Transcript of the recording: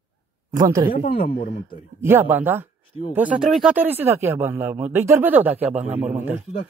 Vă întreb. Ia bani la înmormântări. Ia bani, da? Știu. Pe ăsta trebuie caterizat dacă ia bani la... Deci derbedeu dacă ia bani la înmormântări. Nu știu dacă